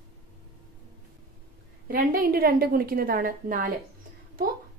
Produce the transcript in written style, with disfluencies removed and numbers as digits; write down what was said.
2 × 2 ഗുണിക്കുന്നതാണ് 4. അപ്പോൾ